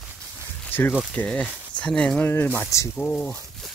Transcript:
즐겁게 산행을 마치고.